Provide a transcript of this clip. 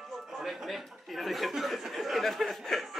Ulit, ulit.